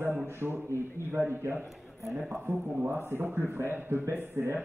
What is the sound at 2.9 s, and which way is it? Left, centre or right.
Speech, right.